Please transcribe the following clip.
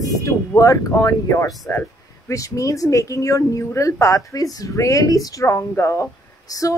To work on yourself, which means making your neural pathways really stronger so